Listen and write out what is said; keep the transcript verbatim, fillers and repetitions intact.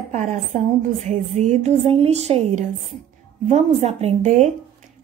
Separação dos resíduos em lixeiras. Vamos aprender?